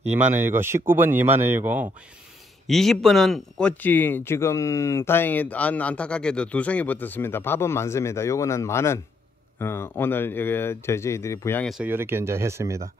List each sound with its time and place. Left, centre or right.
0.1 s speech: centre